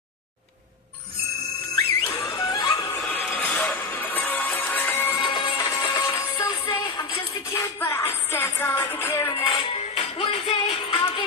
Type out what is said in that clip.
Some say I'm just a kid, but I stand tall like a pyramid. One day I'll be.